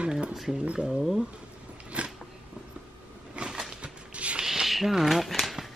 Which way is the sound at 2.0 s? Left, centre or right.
Right.